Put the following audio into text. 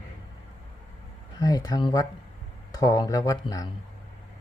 ให้ทั้งวัด ทองและวัดหนัง